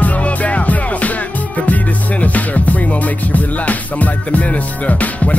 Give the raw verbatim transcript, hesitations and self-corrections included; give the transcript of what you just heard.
No doubt. The beat is sinister, Primo makes you relax. I'm like the minister. When